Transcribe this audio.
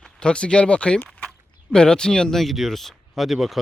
Taksi gel bakayım. Berat'ın yanına gidiyoruz. Hadi bakalım.